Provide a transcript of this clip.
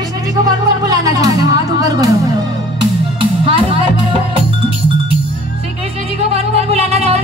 कृष्ण जी को कौन कौन बुलाना चाहते हो? हाथ ऊपर करो, हाथ ऊपर करो। श्री कृष्ण जी को कौन कौन बुलाना चाहते?